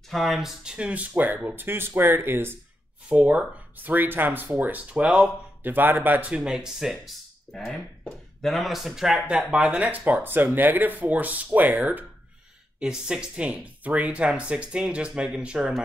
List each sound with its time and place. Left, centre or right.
0.1 s speech: centre; by 2.5 s right
3.1 s speech: centre
5.6 s speech: right; by 7.0 s centre
8.4 s speech: centre; by 12.1 s right
12.7 s speech: centre